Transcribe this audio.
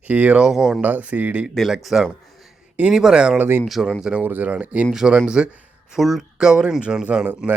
Hero Honda CD deluxe ആണ്. ഇനി പറയാനുള്ളത് ഇൻഷുറൻസിനെ കുറിച്ചിട്ടാണ്. Insurance full cover insurance ആണ്.